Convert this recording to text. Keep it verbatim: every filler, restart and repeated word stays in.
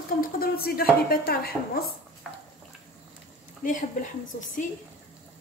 تقدروا تزيدوا حبيبات تاع الحمص، اللي يحب الحمص aussi.